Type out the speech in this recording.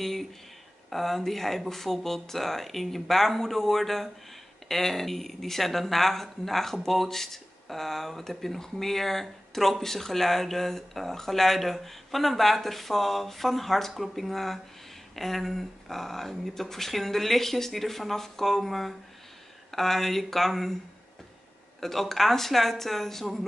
Die hij bijvoorbeeld in je baarmoeder hoorde. En die zijn dan nagebootst. Wat heb je nog meer? Tropische geluiden, geluiden van een waterval, van hartkloppingen. En je hebt ook verschillende lichtjes die er vanaf komen. Je kan het ook aansluiten, zo'n